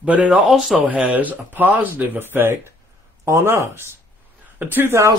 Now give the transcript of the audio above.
But it also has a positive effect on us. A